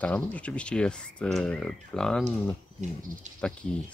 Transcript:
Tam rzeczywiście jest plan taki.